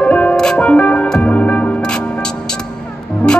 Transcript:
(no speech)